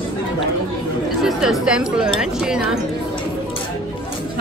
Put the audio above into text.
This is the sampler, China.